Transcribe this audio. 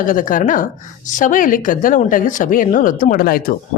ಆಗದ ಕಾರಣ ಸಭೆಯಲ್ಲಿ ಗದ್ದಲ ಉಂಟಾಗಿ ಸಭೆಯನ್ನು ರದ್ದು ಮಾಡಲಾಯಿತು.